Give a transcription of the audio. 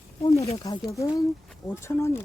오늘의 가격은 5,000원이고.